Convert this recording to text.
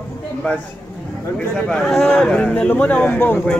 Mbazi. Brunel, omoni yango mbongo.